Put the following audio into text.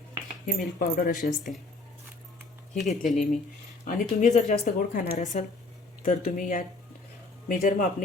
ही milk powder अशी असते, ही घेतलेली मी. आणि तुम्ही जर जास्त गोड खाणार असाल तर तुम्ही या मेजर मापने.